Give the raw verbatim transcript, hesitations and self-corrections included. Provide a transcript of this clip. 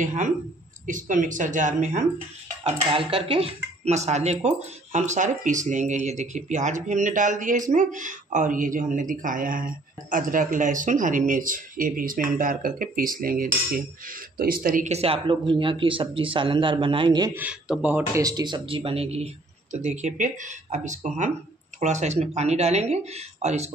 हम इसको mixer jar में हम अब डाल करके मसाले को हम सारे पीस लेंगे। ये देखिए प्याज भी हमने डाल दिया इसमें, और ये जो हमने दिखाया है अदरक, लहसुन, हरी मिर्च, ये भी इसमें हम डाल करके पीस लेंगे। देखिए तो इस तरीके से आप लोग घुइयाँ की सब्ज़ी सालनदार बनाएंगे तो बहुत टेस्टी सब्ज़ी बनेगी। तो देखिए फिर अब इसको हम थोड़ा सा इसमें पानी डालेंगे और इसको।